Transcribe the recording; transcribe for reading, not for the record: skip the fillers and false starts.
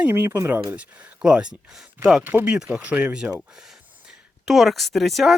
Мені понравились. Класні. Так, по бітках, що я взяв. Торкс 30.